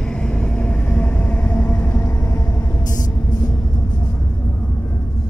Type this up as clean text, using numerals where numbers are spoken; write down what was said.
(no speech)